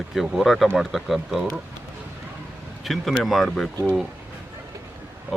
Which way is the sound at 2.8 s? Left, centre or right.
Centre.